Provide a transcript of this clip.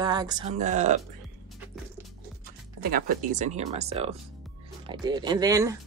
Bags hung up. I think I put these in here myself. I did. And then